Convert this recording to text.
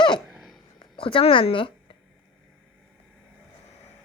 고장났네.